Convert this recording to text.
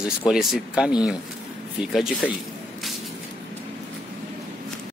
Escolha esse caminho. Fica a dica aí.